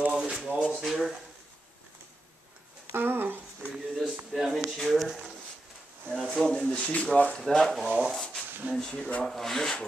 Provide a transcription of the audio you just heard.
All these walls here. Oh. Redo this damage here. And I told him to sheetrock to that wall, and then sheetrock on this wall.